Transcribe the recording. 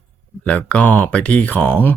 แล้วก็ไปที่ของ